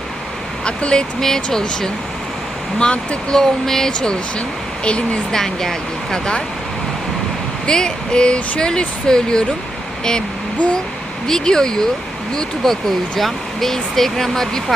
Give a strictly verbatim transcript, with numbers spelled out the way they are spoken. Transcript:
Akıl etmeye çalışın. Mantıklı olmaya çalışın elinizden geldiği kadar. Ve e, şöyle söylüyorum. E, bu videoyu YouTube'a koyacağım ve Instagram'a bir.